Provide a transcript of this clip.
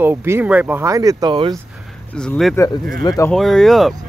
Beam right behind it though. Just lit the whole area up.